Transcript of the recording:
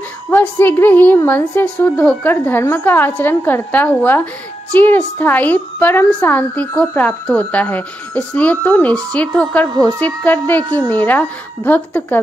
वह शीघ्र ही मन से शुद्ध होकर धर्म का आचरण करता हुआ चिरस्थायी परम शांति को प्राप्त होता है। इसलिए तू निश्चित होकर घोषित कर दे कि मेरा भक्त।